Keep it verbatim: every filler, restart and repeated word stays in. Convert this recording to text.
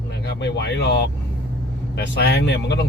นะครับ ไม่ไหวหรอก แต่แซงเนี่ยมันก็ต้อง